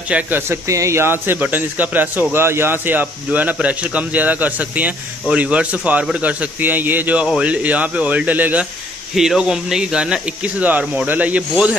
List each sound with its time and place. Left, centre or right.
0.1 s speech: right
0.7 s a man's voice: right
9.1 s speech: centre